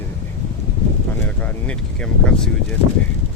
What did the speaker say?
అన్ని రకాల అన్నిటికీ కెమికల్స్ యూజ్ చేస్తే.